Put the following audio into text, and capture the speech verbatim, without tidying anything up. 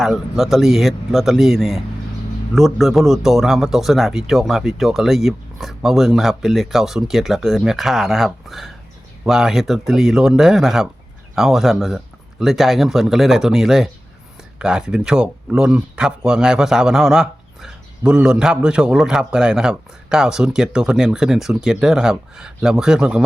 ลอตเตอรี่เฮ็ดลอตเตอรี่นี่ หลุดโดยบ่รู้โตนะครับมาตกสนาพี่โจกนะครับพี่โจกก็เลยหยิบมาเบิ่งนะครับ เป็นเลขเก้าศูนย์เจ็ดแล้วก็เอิ้นแม่ค้านะครับ ว่าเฮ็ดลอตเตอรี่หล่นเด้อนะครับ เอาว่าซั่นว่าซั่นเลยจ่ายเงินเพิ่นก็เลยได้ตัวนี้เลย ก็อาจจะเป็นโชคหล่นทับกว่าไงภาษาบ้านเฮาเนาะ บุญหล่นทับหรือโชคหล่นทับก็ได้นะครับเก้าศูนย์เจ็ดตัวเพิ่นเน้นขึ้นเน้นศูนย์เจ็ดเด้อนะครับแล้วเมื่อคืนเพิ่นก็